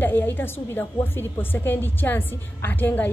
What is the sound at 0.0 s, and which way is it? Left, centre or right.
A woman's voice, left.